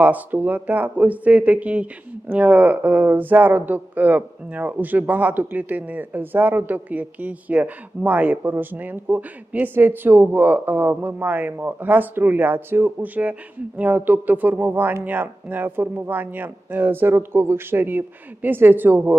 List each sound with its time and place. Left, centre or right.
0.0 s speech: right